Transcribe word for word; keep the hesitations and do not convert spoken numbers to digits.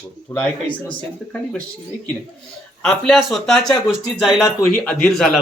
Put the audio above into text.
तुला ऐकायचं नसेल तर खाली बसशील, आहे की नाही? आपल्या स्वतःच्या गोष्टीत जायला तोही अधीर झाला.